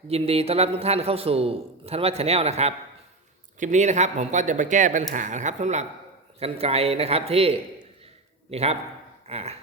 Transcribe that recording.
ยินดีต้อนรับทุกท่านเข้าสู่ธนวัฒน์ Channel นะครับ คลิปนี้นะครับผมก็จะไปแก้ปัญหานะครับสำหรับกรรไกรนะครับที่ นี่ครับ